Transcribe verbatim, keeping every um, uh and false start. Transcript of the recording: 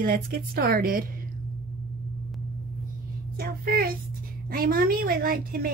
Let's get started. So first, my mommy would like to make